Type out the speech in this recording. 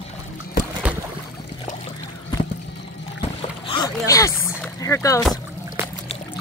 Yes! There it goes.